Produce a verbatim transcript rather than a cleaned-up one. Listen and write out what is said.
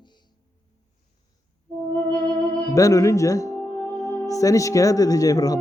Ben ölünce seni şikayet edeceğim Rabbim.